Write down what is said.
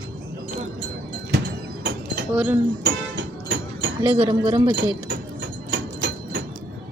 वरून लय गरम गरम भजी आहेत.